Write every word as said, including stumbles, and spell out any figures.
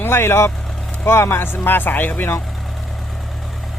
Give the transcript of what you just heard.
ไร่แล้วครับก็มามาสายครับพี่น้อง